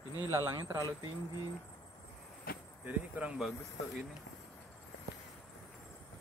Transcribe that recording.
Ini lalangnya terlalu tinggi, jadi kurang bagus tuh ini.